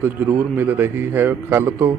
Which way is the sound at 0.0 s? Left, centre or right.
Right.